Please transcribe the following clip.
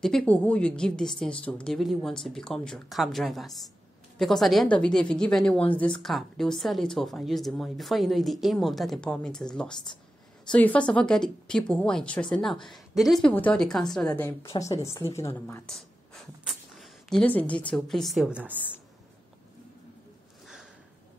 The people who you give these things to, they really want to become cab drivers. Because at the end of the day, if you give anyone this cab, they will sell it off and use the money. Before you know it, the aim of that empowerment is lost. So you first of all get people who are interested. Now, did these people tell the councillor that they're interested in sleeping on a mat? The news in detail, please stay with us.